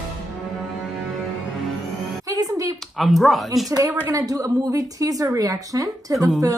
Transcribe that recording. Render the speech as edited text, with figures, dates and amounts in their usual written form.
Hey guys, I'm Deep. I'm Raj. And today we're gonna do a movie teaser reaction to the film.